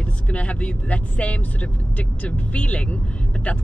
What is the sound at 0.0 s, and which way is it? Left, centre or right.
Speech, left.